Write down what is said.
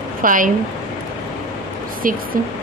5 6।